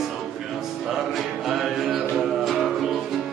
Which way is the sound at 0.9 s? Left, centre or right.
Centre.